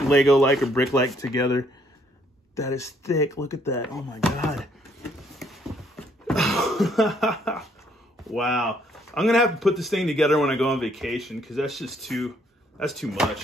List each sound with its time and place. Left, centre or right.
0.1 s a man's voice: centre
5.4 s a sound: centre
6.2 s a man's voice: centre